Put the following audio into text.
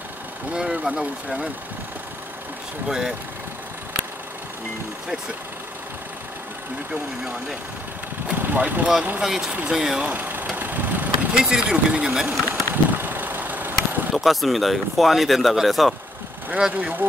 오늘 만나볼 차량은 셔보레 이 트랙스 유류병으로 유명한데 이 와이퍼가 형상이 참 이상해요. 이 K3도 이렇게 생겼나요? 똑같습니다. 이거 호환이 된다 그래서. 그래가지고 요거.